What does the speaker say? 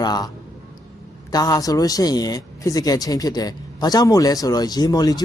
တာဒါဟာဆိုလို့ရှိရင် physical change ဖြစ်တယ်။ဘာကြောင့်မို့လဲဆိုတော့ရေ molecule။